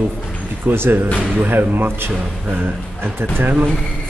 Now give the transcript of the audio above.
Because you have much entertainment.